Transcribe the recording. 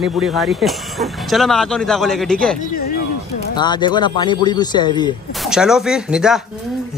पूरी खा रही है। चलो मैं आता हूँ निदा को लेके, ठीक है? हाँ देखो ना, पानी पूरी भी उससे हैवी है। चलो फिर निदा।